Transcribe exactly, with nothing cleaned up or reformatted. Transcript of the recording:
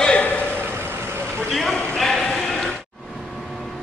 With you?